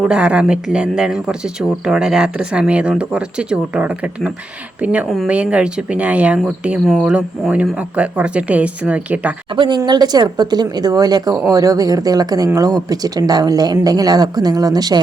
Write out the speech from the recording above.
ചൂടാറാൻ പറ്റില്ല. എന്താണെങ്കിലും കുറച്ച് ചൂട്ടോടെ, രാത്രി സമയമായതുകൊണ്ട് കുറച്ച് ചൂട്ടോടെ കിട്ടണം. പിന്നെ ഉമ്മയും കഴിച്ചു. പിന്നെ അയാൻകുട്ടിയും മോളും മോനും ഒക്കെ കുറച്ച് ടേസ്റ്റ് നോക്കിയിട്ടാണ്. അപ്പോൾ നിങ്ങളുടെ ചെറുപ്പത്തിലും ഇതുപോലെയൊക്കെ ഓരോ വികൃതികളൊക്കെ നിങ്ങളും ഒപ്പിച്ചിട്ടുണ്ടാവില്ലേ? ഉണ്ടെങ്കിൽ അതൊക്കെ നിങ്ങളൊന്ന് ഷെയർ.